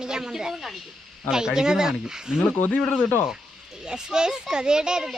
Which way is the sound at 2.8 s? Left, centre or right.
Left.